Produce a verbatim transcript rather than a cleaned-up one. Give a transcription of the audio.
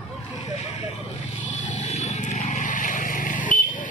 (no speech)